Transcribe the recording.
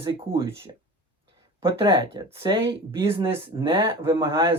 Ризикуючи. По-третє, цей бізнес не вимагає